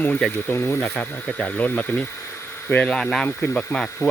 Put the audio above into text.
มูลจะอยู่ตรงนู้นนะครับแล้วก็จะล้นมาตรงนี้ เวลาน้ำขึ้นมากๆท่วม